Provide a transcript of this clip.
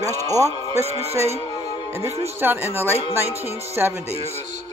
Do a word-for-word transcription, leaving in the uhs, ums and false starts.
Dressed all Christmassy, and this was done in the late nineteen seventies.